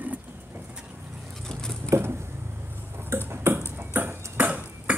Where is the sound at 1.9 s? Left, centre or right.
Right.